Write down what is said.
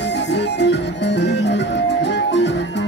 (no speech)